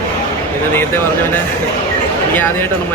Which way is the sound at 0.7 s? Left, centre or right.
Centre.